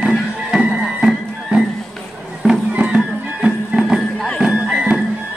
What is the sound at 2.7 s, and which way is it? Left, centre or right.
Music, centre.